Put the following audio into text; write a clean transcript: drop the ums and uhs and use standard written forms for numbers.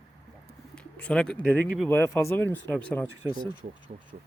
Bu sene dediğin gibi bayağı fazla vermişsin abi sen açıkçası. Çok çok çok çok.